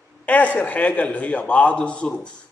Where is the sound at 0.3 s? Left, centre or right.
Left.